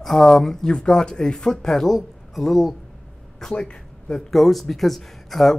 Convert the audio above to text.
You've got a foot pedal, a little click that goes, because